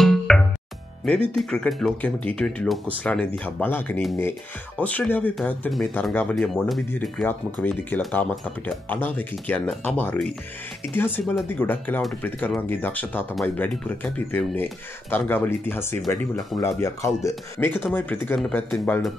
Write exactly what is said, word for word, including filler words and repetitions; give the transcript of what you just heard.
මේ වෙද්දී cricket ලෝකයේම T twenty ලෝක කුසලානය දිහා බලාගෙන ඉන්නේ. ඕස්ට්‍රේලියාවේ පැවැත්වෙන මේ තරඟාවලිය මොන විදිහට ක්‍රියාත්මක වේද කියලා තාමත් අපිට අනාවැකි කියන්න අමාරුයි. ඉතිහාසය බලද්දි ගොඩක් වෙලාවට ප්‍රතිකරුවන්ගේ දක්ෂතා තමයි වැඩිපුර කැපී පෙනුනේ. තරඟාවලිය ඉතිහාසයේ වැඩිම ලකුණුලාභියා කවුද? මේක තමයි ප්‍රතිකරණ පැත්තෙන් බලන.